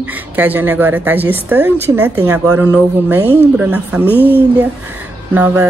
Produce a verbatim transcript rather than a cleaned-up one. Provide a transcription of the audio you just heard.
Que a Jane agora tá gestante, né? Tem agora um novo membro na família, nova.